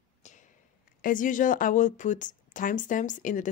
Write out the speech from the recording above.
As usual, I will put timestamps in the